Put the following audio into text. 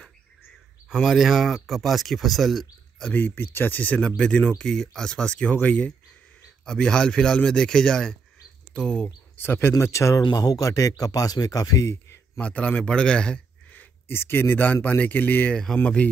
हमारे यहाँ कपास की फसल अभी 85 से 90 दिनों की आसपास की हो गई है। अभी हाल फिलहाल में देखे जाए तो सफ़ेद मच्छर और माहू का अटैक कपास में काफ़ी मात्रा में बढ़ गया है। इसके निदान पाने के लिए हम अभी।